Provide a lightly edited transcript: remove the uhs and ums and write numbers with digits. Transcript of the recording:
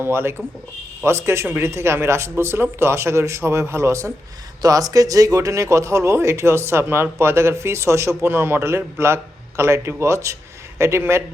আলাইকুম, watch creation BD থেকে আমি রাশেদ বলছিলাম। তো আশা করি সবাই ভালো আছেন। তো আজকে যে ঘড়িটা নিয়ে কথা বলবো এটি হচ্ছে আপনার পয়দাগার ফি 615 মডেলের ব্ল্যাক কালার একটি ওয়াচ। এটি ম্যাট।